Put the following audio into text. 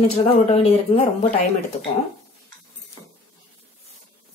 சின்னதாக உருட்ட வேண்டியது இருக்குங்க, ரொம்ப டைம் எடுத்துக்கும்.